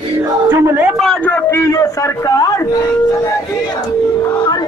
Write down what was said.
जुमलेबाजों की ये सरकार।